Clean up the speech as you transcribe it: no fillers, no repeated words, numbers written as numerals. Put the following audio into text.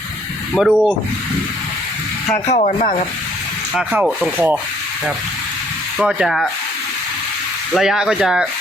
มาดู ทางเข้ากันบ้างครับ ทางเข้าตรงคอนะครับ ก็จะ ระยะก็จะ